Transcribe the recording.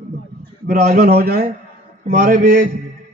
विराजमान हो जाएं। हमारे बीच।